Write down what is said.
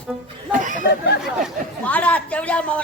வாடா தேவடியா.